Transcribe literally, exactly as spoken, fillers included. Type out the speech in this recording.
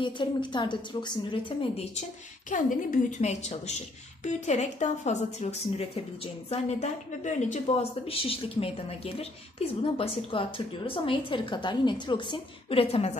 Yeteri miktarda tiroksin üretemediği için kendini büyütmeye çalışır. Büyüterek daha fazla tiroksin üretebileceğini zanneder ve böylece boğazda bir şişlik meydana gelir. Biz buna basit guatr diyoruz ama yeteri kadar yine tiroksin üretemez.